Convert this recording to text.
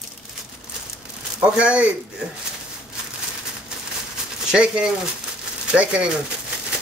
Okay. Shaking. Shaking.